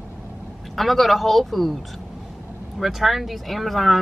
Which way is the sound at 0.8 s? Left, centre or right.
Centre.